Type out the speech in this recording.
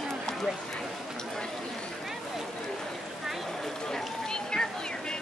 Be careful, you're.